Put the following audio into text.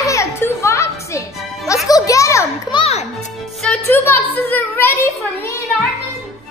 I have 2 boxes. Let's go get them. Come on. So 2 boxes are ready for me and Arvin.